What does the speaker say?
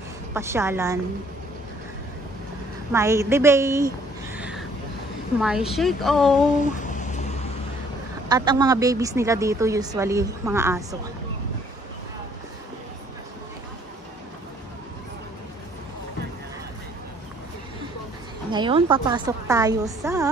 Pasyalan. May Debay, may Shake O. At ang mga babies nila dito usually mga aso. Ngayon, papasok tayo sa